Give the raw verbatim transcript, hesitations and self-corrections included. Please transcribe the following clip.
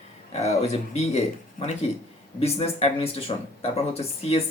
ওই যে বিএ মানে কি বিজনেস অ্যাডমিনিস্ট্রেশন, তারপর হচ্ছে সিএসসি।